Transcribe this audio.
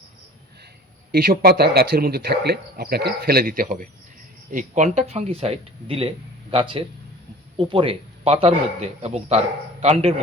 এইসব পাতা গাছের মধ্যে থাকলে আপনাকে ফেলে দিতে হবে। এই কন্ট্যাক্ট ফাঙ্গিসাইড দিলে গাছের উপরে পাতার মধ্যে এবং তার কাণ্ডের।